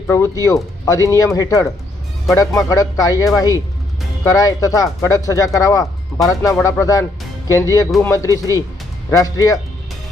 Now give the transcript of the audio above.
પ્રવૃત્તિઓ અધિનિયમ હેઠળ કડકમાં કડક કાર્યવાહી કરાય તથા કડક સજા કરાવવા ભારતના વડાપ્રધાન, કેન્દ્રીય ગૃહમંત્રી શ્રી, રાષ્ટ્રીય.